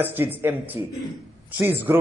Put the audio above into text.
Masjids empty, trees grow.